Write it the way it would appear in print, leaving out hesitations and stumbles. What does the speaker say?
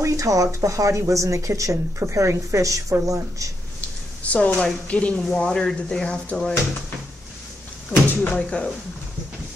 We talked, Bahati was in the kitchen preparing fish for lunch. So, like, getting water, did they have to, like, go to, like, a